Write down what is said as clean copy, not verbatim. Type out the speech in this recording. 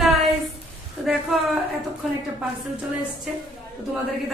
Guys, তো দেখো এতক্ষণ একটা পার্সেল চলে এসেছে, তো তোমাদেরকে।